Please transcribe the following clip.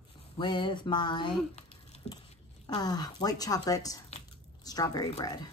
With my white chocolate strawberry bread.